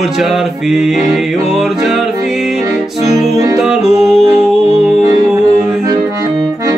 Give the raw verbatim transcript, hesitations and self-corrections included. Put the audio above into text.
Orice-ar fi, orice-ar fi, sunt a Lui.